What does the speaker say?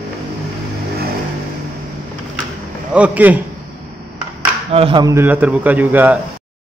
Oke. Alhamdulillah terbuka juga.